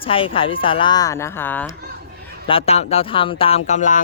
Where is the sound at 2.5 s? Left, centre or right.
Centre.